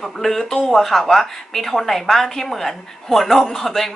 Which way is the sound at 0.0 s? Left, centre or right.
Centre.